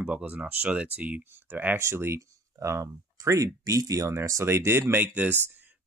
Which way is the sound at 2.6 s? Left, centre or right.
Right.